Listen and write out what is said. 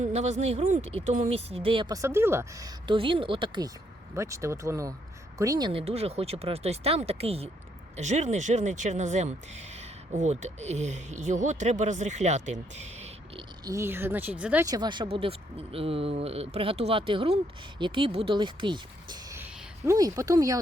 Навозний ґрунт, і тому місці, де я посадила, то він отакий. Бачите, от воно, коріння не дуже хоче прорости. Тобто там такий жирний, жирний чорнозем. От, його треба розрихляти. І, значить, задача ваша буде приготувати ґрунт, який буде легкий. Ну і потім я.